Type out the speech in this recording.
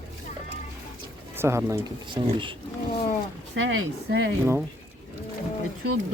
Це гарненький, це більше. О, цей. Ну. 500.